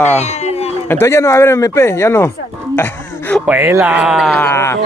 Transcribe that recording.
Entonces ya no va a haber MP, ya no. ¡Huela!